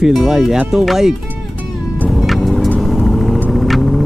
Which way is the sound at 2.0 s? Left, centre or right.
Centre.